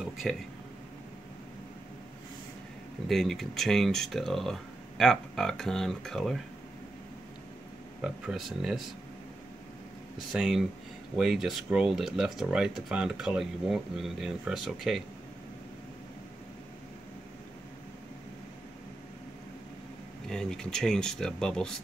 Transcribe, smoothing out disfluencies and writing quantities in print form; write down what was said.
OK. And then you can change the app icon color by pressing this. The same way, just scroll it left to right to find the color you want and then press OK. And you can change the bubble